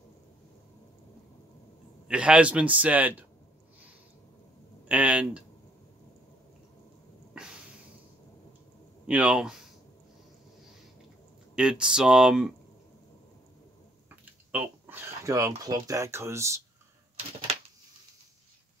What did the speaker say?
It has been said, and, you know, it's, oh, I gotta unplug that because,